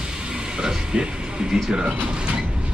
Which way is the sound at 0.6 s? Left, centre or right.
Right.